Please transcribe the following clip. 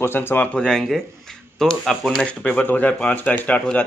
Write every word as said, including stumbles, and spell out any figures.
Question समाप्त हो जाएंगे तो आपको नेक्स्ट पेपर दो हज़ार पाँच का स्टार्ट हो जाता।